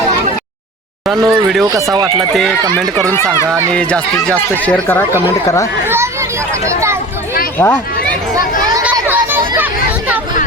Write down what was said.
मित्रांनो, व्हिडिओ कसा वाटला ते कमेंट करून सांगा आणि जास्तीत जास्त शेअर करा, कमेंट करा. हा.